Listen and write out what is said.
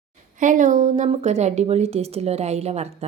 Hello, നമുക്കൊരു അടിപൊളി ടേസ്റ്റിലൊരു അയില വറുത്താലോ.